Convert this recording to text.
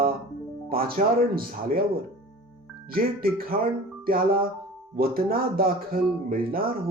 पाचारण झाल्यावर जे ठिकाण त्याला वतनादाखल मिळणार.